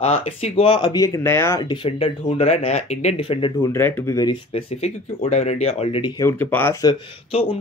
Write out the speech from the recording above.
FC Goa अभी एक नया डिफेंडर ढूंढ रहा है, नया इंडियन डिफेंडर ढूंढ रहा है to be very specific, क्योंकि ओडायर इंडिया ऑलरेडी है उनके पास। तो।